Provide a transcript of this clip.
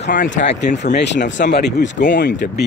Contact information of somebody who's going to be